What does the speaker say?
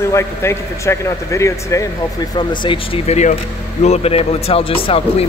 I'd like to thank you for checking out the video today, and hopefully from this HD video you will have been able to tell just how clean